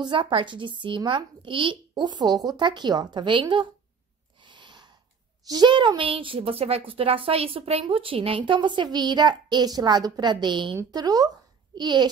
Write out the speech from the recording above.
A parte de cima e o forro tá aqui, ó, tá vendo? Geralmente, você vai costurar só isso pra embutir, né? Então, você vira este lado pra dentro e